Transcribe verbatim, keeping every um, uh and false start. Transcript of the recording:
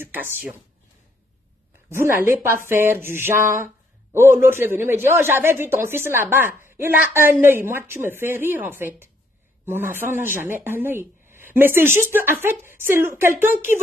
L'éducation. Vous n'allez pas faire du genre, oh, l'autre est venu me dire, oh, j'avais vu ton fils là-bas, il a un œil. Moi, tu me fais rire, en fait. Mon enfant n'a jamais un œil. Mais c'est juste, en fait, c'est quelqu'un qui veut.